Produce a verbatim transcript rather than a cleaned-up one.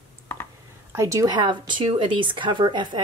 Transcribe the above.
I do have two of these Cover F X.